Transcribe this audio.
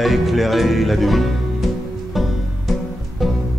Éclairer la nuit.